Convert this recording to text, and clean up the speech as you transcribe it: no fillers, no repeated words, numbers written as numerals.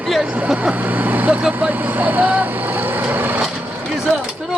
Diye. Dokun bay bir. Îza.